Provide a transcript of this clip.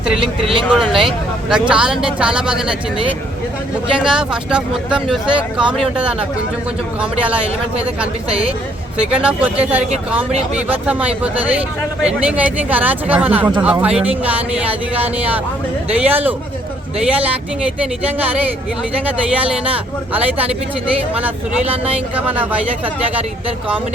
Thrilling thrilling కూడా ఉన్నాయి. నాకు చాలా అంటే చాలా బాగా నచ్చింది. ముఖ్యంగా ఫస్ట్ హాఫ్ మొత్తం చూస్తే కామెడీ ఉంటుంది అన్న, కొంచెం కొంచెం కామెడీ అలా ఎలిమెంట్స్ అయితే కనిపిస్తాయి. సెకండ్ హాఫ్ వచ్చేసరికి కామెడీ బీభత్సం అయిపోతుంది. ఎండింగ్ అయితే ఇంకా అరాచకం అన్న. ఆ ఫైటింగ్ కానీ అది కానీ ఆ దెయ్యాలు యాక్టింగ్ అయితే నిజంగా అరే వీళ్ళు నిజంగా దెయ్యాలేనా అలా అయితే అనిపించింది. మన సునీల్ అన్న ఇంకా మన వైజాగ్ సత్య గారి ఇద్దరు కాంబినేషన్.